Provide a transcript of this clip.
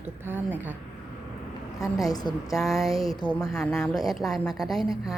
ทุกท่านนะคะ ท่านใดสนใจโทรมาหานามหรือ add ไลน์มาก็ได้นะคะ